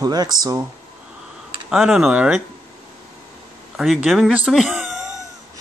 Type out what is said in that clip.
Lexo. I don't know, Eric. Are you giving this to me?